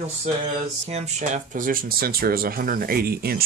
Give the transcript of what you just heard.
It says camshaft position sensor is 180 inch.